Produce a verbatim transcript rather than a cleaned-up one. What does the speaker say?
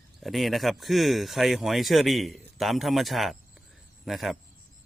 อันนี้นะครับคือไข่หอยเชอรี่ตามธรรมชาติ นะครับ